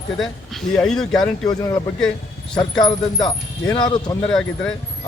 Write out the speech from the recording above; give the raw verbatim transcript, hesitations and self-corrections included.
ಇದೆ. ಈ ಐದು ಗ್ಯಾರಂಟಿ ಯೋಜನೆಗಳ ಬಗ್ಗೆ ಸರ್ಕಾರದಿಂದ ಏನಾದರೂ ತೊಂದರೆ ಆಗಿದ್ದರೆ.